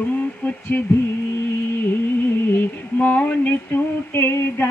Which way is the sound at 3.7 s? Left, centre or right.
Left.